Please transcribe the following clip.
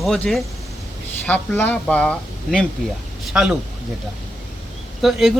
সহজে শাপলা বা নেমপিয়া শালুক যেটা, তো এগুলো।